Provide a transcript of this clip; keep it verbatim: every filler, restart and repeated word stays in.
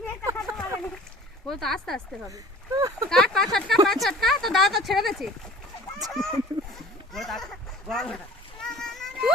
ও তো আস্তে আস্তে হবে। কাট, পা ছটকা, পা ছটকা। তো দাদা তো ছেড়ে দিয়েছি।